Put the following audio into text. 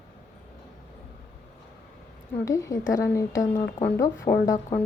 ನೋಡಿ, ಈ ಥರ ನೀಟಾಗಿ ನೋಡಿಕೊಂಡು ಫೋಲ್ಡ್ ಹಾಕ್ಕೊಂಡು.